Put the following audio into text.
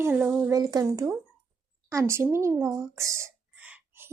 Hello, welcome to Anshi mini vlogs.